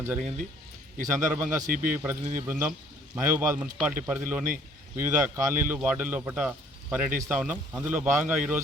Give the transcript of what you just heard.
జరిగింది. ఈ సందర్భంగా సిపిఐ ప్రతినిధి బృందం మహబూబాబాద్ మున్సిపాలిటీ పరిధిలోని వివిధ కాలనీలు, వార్డుల లోపల పర్యటిస్తూ ఉన్నాం. అందులో భాగంగా ఈరోజు.